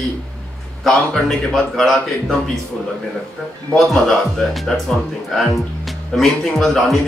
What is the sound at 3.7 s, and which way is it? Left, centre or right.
A man's voice, centre.